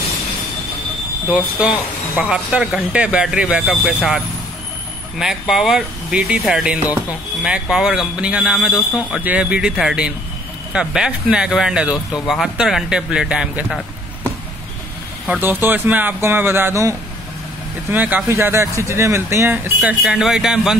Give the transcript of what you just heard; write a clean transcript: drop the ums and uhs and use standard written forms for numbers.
दोस्तों 72 घंटे battery backup के साथ Mac power BT13 दोस्तों, Mac power company का नाम है दोस्तों, और ये है BT13 का best neck band है दोस्तों, 72 घंटे प्ले टाइम के साथ। और दोस्तों इसमें आपको मैं बता दूं, इसमें काफ़ी ज़्यादा अच्छी चीज़ें मिलती हैं। इसका stand by time 1।